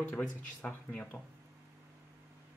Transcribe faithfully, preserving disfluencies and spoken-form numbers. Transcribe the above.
В этих часах нету.